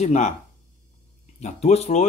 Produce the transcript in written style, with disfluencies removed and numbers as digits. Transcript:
Nas tuas flores.